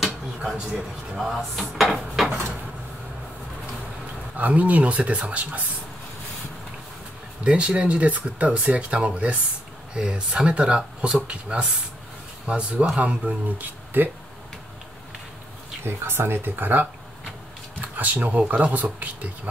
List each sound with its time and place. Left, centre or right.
1.1 s speech: centre
1.8 s dishes: centre
4.4 s speech: right
7.4 s speech: right
13.6 s speech: right
15.8 s speech: right